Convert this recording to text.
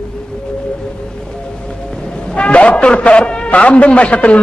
Doctor sir പാമ്പും വിഷത്തിൽ.